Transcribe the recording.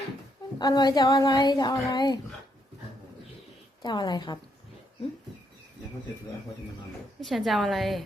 อะไรจะเอาอะไรจะเอาอะไร จะเอาอะไรครับ เดี๋ยวเขาเสร็จแล้วเขาจะมานอน พี่เฉินจะเอาอะไร